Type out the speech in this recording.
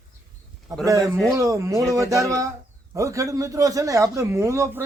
આપણે મૂળ વધારવા. હવે ખેડૂત મિત્રો છે ને, આપણે મૂળનો.